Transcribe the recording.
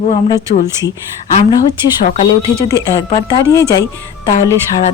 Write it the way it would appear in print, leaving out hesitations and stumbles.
আমরা চলছি। আমরা হচ্ছে সকালে উঠে যদি একবার দাঁড়িয়ে যাই তাহলে সারা